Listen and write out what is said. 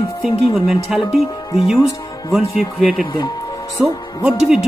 Thinking or mentality we used once we created them. So what do we do?